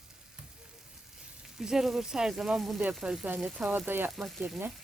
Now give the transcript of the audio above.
Güzel olursa her zaman bunu da yaparız bence tavada yapmak yerine.